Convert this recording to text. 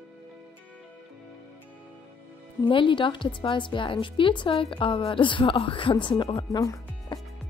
Nelly dachte zwar, es wäre ein Spielzeug, aber das war auch ganz in Ordnung.